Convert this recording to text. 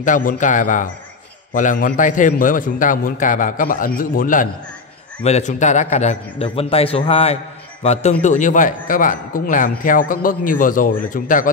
Ta muốn cài vào, hoặc là ngón tay thêm mới mà chúng ta muốn cài vào, các bạn ấn giữ 4 lần. Vậy là chúng ta đã cài đặt được vân tay số 2. Và tương tự như vậy, các bạn cũng làm theo các bước như vừa rồi là chúng ta có.